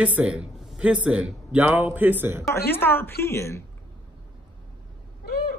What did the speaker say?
Pissing, pissing, y'all pissing. He started peeing.